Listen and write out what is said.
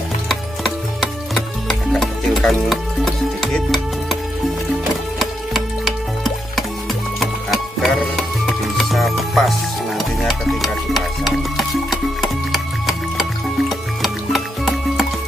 Agak kecilkan sedikit agar bisa pas nantinya ketika dipasang.